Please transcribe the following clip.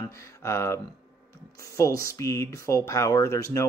full speed, full power. There's no